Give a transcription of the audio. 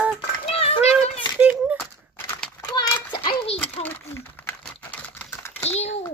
Fruit thing. What? I hate healthy. Ew.